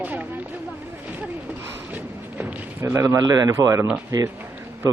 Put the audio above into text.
എല്ലാവരും നല്ലൊരു അനുഭവമായിരുന്നു ഈ.